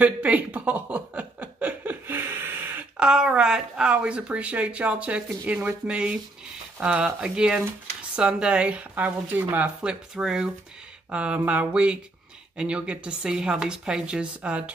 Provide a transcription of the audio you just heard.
People. All right. I always appreciate y'all checking in with me. Again, Sunday, I will do my flip through my week, and you'll get to see how these pages